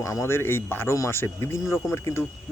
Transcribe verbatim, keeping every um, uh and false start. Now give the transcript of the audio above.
আমাদের এই বারো মাসে বিভিন্ন রকমের কিন্তু।